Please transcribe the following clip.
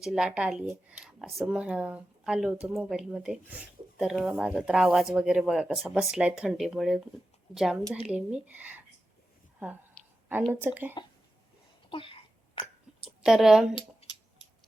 लाट आली आहे असं आलं होतं मोबाईलमध्ये. तर माझा तर आवाज वगैरे बघा कसा बसलाय, थंडीमुळे जाम झाले मी. हां, अनुचं काय तर.